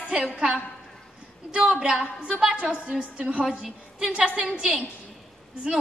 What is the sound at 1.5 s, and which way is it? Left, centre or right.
Speech, right.